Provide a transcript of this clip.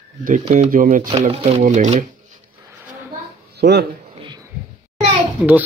देखते हैं जो हमें अच्छा लगता है वो लेंगे। सुना दोस्तों।